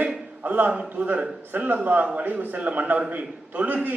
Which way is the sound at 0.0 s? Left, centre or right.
Right.